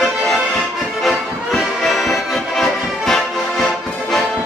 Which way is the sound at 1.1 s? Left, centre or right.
Centre.